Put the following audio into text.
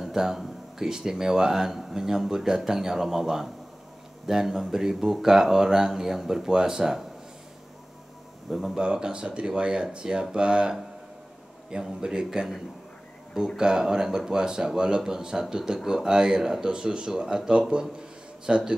Tentang keistimewaan menyambut datangnya Ramadan dan memberi buka orang yang berpuasa. Membawakan satu riwayat, siapa yang memberikan buka orang berpuasa walaupun satu teguk air atau susu ataupun satu.